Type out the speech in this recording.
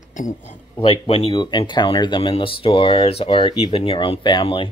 Like when you encounter them in the stores or even your own family.